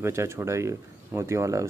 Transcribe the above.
बच्चा छोड़ा ये मोतियों वाला।